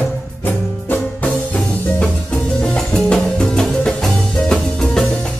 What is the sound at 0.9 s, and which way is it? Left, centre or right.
Music, left.